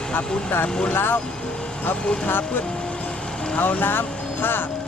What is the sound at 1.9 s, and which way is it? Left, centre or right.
Speech, left.